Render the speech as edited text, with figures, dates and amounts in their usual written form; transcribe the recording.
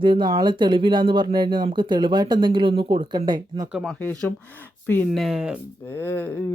ഇത് നാളെ തെളിവില്ലാന്ന് പറഞ്ഞു കഴിഞ്ഞാൽ നമുക്ക് തെളിവായിട്ട് എന്തെങ്കിലും ഒന്ന് കൊടുക്കണ്ടേ എന്നൊക്കെ മഹേഷും പിന്നെ.